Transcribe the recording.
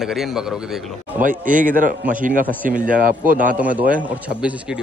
करिए इन बकरों की, देख लो भाई। एक इधर मशीन का खस्सी मिल जाएगा आपको, दांतों में 2 है और 26 इसकी।